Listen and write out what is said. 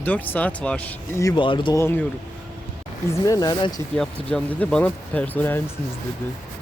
4 saat var. İyi bari dolanıyorum. İzmir'e nereden çekim yaptıracağım dedi. Bana personel misiniz dedi.